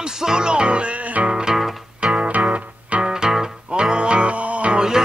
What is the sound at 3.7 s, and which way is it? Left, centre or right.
Music, right.